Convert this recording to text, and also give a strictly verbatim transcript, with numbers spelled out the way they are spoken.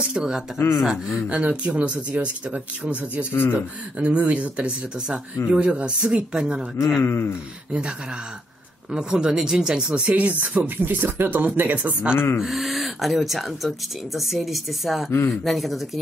式とかがあったからさ、うんうん。あの、基本の卒業式とか、基本の卒業式ちょっと、あの、ムービーで撮ったりするとさ、容量がすぐいっぱいになるわけ。うん。だから、まあ、今度はね、純ちゃんにその整理術も勉強してこようと思うんだけどさ、うん。あれをちゃんときちんと整理してさ、うん。何かの時に。